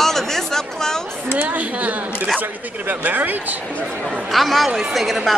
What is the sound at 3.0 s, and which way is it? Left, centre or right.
Speech, right.